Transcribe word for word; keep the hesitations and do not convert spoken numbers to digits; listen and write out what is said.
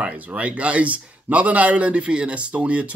Right, guys? Northern Ireland defeating Estonia.